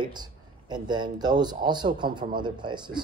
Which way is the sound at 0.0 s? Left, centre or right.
Centre.